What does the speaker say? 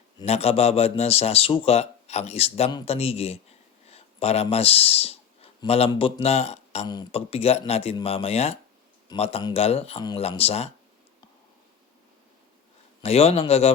Nakababad na sa suka ang isdang tanigue para mas malambot na ang pagpiga natin mamaya, matanggal ang langsa. Ngayon, ang gagawin